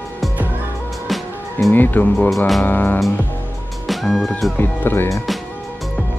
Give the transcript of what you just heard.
Ini dombolan anggur Jupiter ya.